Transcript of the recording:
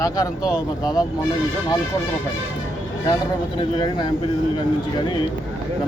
సహకారంతో మరి దాదాపు మొన్న చూసాం 4 కోట్ల రూపాయలు కేంద్ర ప్రభుత్వ నిధులు కానీ నా ఎంపీ నిధులు కానీ నుంచి కానీ.